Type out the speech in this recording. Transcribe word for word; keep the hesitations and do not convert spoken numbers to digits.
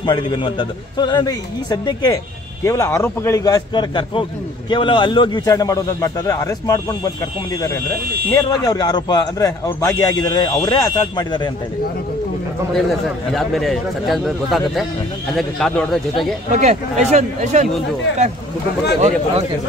ಮಾಡಿದೀವಿ ಅನ್ನುವಂಥದ್ದು. ಸೊ ಅಂದ್ರೆ ಈ ಸದ್ಯಕ್ಕೆ ಕೇವಲ ಆರೋಪಗಳಿಗೋಸ್ಕರ ಕರ್ಕೊ ಕೇವಲ ಅಲ್ಲೋಗಿ ವಿಚಾರಣೆ ಮಾಡೋದು ಮಾಡ್ತಾ ಇದ್ರೆ, ಅರೆಸ್ಟ್ ಮಾಡ್ಕೊಂಡು ಬಂದು ಕರ್ಕೊಂಡ್ ಬಂದಿದ್ದಾರೆ ಅಂದ್ರೆ ನೇರವಾಗಿ ಅವ್ರಿಗೆ ಆರೋಪ ಅಂದ್ರೆ ಅವ್ರು ಭಾಗಿಯಾಗಿದ್ದಾರೆ, ಅವರೇ ಅಸಾಲ್ಟ್ ಮಾಡಿದ್ದಾರೆ ಅಂತ ಹೇಳಿ. ಸರ್. ಇದಾದ್ಮೇಲೆ ಸತ್ಯ ಆದ್ಮೇಲೆ ಗೊತ್ತಾಗುತ್ತೆ. ಅದಕ್ಕೆ ಕಾದು ನೋಡಿದ್ರೆ ಜೊತೆಗೆ ಓಕೆ ಯಶವಂತ್ ಯಶವಂತ್ ಈ ಒಂದು ಕುಟುಂಬಕ್ಕೆ ಧೈರ್ಯ.